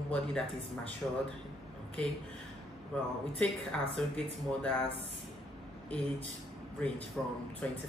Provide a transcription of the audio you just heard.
Somebody that is matured, okay? Well, we take our surrogate mothers' age range from 25.